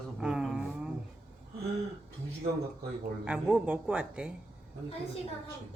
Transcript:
뭐 좀 먹고 2시간 가까이 걸리네. 아, 뭐 먹고 왔대. 아니, 1시간 한